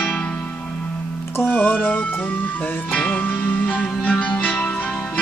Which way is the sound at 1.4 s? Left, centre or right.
Left.